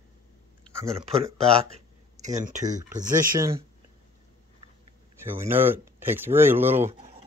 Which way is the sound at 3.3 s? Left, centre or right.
Centre.